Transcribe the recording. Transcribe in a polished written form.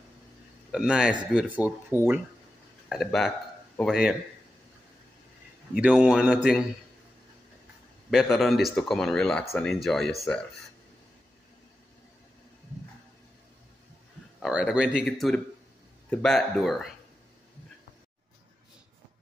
A nice, beautiful pool at the back over here. You don't want nothing better than this to come and relax and enjoy yourself. All right, I'm going to take it to the back door.